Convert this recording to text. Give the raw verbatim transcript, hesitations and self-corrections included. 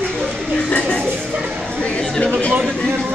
Never blow the candle.